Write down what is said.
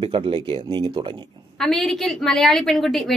അറബിക്കടലിലേക്ക് നീങ്ങിത്തുടങ്ങി. അമേരിക്കയിൽ മലയാളി പെൺകുട്ടി.